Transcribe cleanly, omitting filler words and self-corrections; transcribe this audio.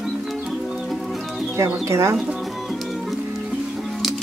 Ya va quedando.